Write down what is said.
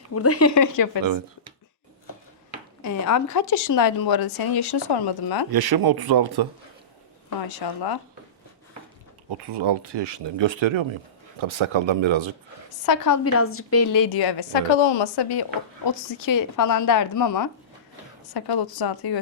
Burada yemek yaparız. Evet. Abi kaç yaşındaydın bu arada? Senin yaşını sormadım ben. Yaşım 36. Maşallah. 36 yaşındayım. Gösteriyor muyum? Tabii sakaldan birazcık. Sakal birazcık belli ediyor, evet. Sakal olmasa bir 32 falan derdim ama sakal 36'yı.